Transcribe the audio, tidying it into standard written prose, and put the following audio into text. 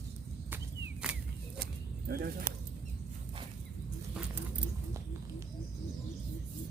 เดี๋ยวเดี๋ยวเดี๋ยว